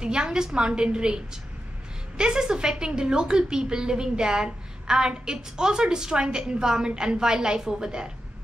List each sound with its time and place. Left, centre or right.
0.0 s a woman's voice: centre